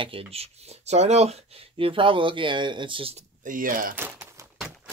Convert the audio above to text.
Package. So I know you're probably looking at it, it's just a